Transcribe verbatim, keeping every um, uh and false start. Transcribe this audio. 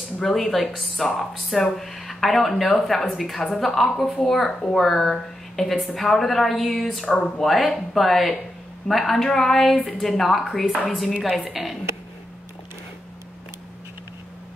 Really like soft. So I don't know if that was because of the Aquaphor or if it's the powder that I used or what, but my under eyes did not crease. Let me zoom you guys in.